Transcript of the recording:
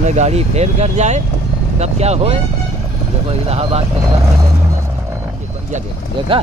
गाड़ी फेल कर जाए तब क्या होए। देखो इलाहाबाद के देखा।